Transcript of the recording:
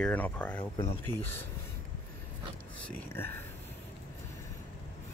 Here, and I'll pry open a piece. Let's see here.